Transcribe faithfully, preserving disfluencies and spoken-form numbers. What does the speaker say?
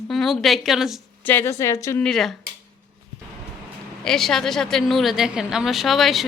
মুখ ডাইকানো চাইতেছে চুন্নিরা। এর সাথে সাথে নূরে দেখেন আমরা সবাই।